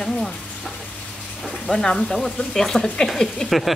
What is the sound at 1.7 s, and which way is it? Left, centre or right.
Speech, centre.